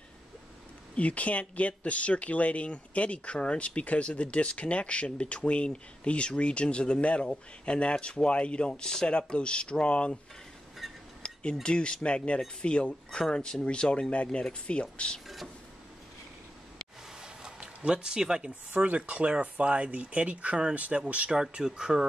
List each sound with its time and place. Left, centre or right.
0.9 s speech: left
10.8 s cutlery: centre
11.6 s speech: left
17.2 s a sound: right
18.5 s speech: right
21.3 s speech: centre